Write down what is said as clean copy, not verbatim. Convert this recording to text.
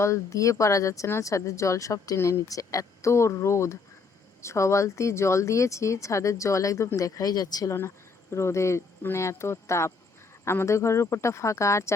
দিয়ে পারা যাচ্ছে না, ছাদের জল সব টেনে নিচ্ছে, এত রোদ। 6 বালতি জল দিয়েছি, ছাদের জল একদম দেখাই যাচ্ছিল না রোদের, মানে এত তাপ। আমাদের ঘরের উপরটা ফাঁকা, আর।